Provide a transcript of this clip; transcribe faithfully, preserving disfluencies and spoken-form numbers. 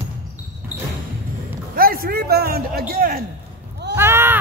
Nice rebound again. Ah!